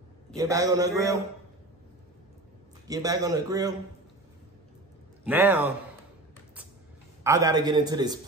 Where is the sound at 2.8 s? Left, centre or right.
Centre.